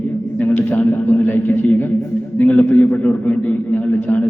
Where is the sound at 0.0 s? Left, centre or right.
Left.